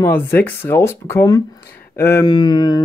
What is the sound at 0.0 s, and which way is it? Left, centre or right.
Speech, centre.